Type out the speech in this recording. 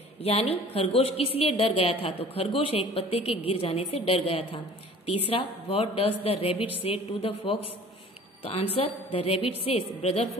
यानी खरगोश किस लिए डर गया था? तो खरगोश एक पत्ते के गिर जाने से डर गया था। तीसरा, what does the rabbit say to the fox? तो answer, the rabbit says brother.